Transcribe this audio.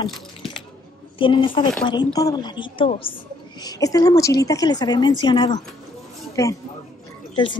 Tienen esta de 40 dolaritos. Esta es la mochilita que les había mencionado. Vean. Del